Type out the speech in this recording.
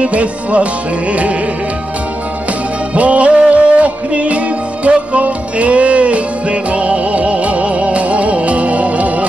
Веслаше по Охридското езеро.